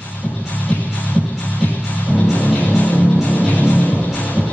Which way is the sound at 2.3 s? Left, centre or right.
Left.